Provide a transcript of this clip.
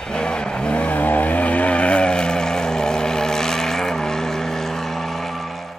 (no speech)